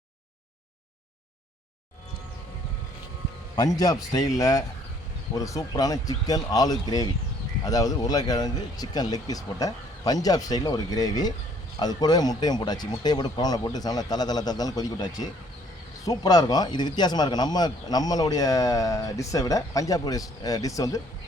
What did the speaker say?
பஞ்சாப் ஸ்டைலில் ஒரு சூப்பரான சிக்கன் ஆலு கிரேவி, அதாவது உருளைக்கிழங்கு chicken leg piece போட்ட பஞ்சாப் ஸ்டைலில் ஒரு கிரேவி. அது கூடவே முட்டையும் போட்டாச்சு. முட்டையை போட்டு குழம்புல போட்டு நல்லா தலை தலை தலை தலை கொதிக்க விட்டாச்சு. சூப்பராக இருக்கும். இது வித்தியாசமாக இருக்கும். நம்மளுடைய டிஷ்ஷை விட பஞ்சாபுடைய டிஷ் வந்து.